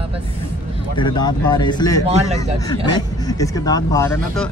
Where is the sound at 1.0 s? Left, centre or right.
Centre.